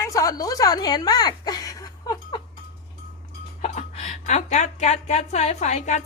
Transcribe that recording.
สอดรู้สอดเห็นมาก เอากัดกัดกัดสายไฟกัด